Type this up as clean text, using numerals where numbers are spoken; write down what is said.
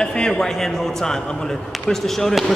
Left hand, right hand the whole time. I'm going to push the shoulder, push.